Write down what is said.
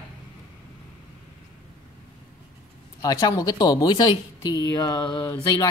Ở trong một cái tổ mối dây thì dây loa.